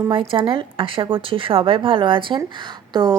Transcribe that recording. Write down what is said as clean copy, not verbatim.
My channel. আশা করছি সবাই ভালো আছেন। তো।